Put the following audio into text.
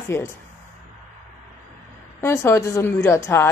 Fehlt. Ist heute so ein müder Tag.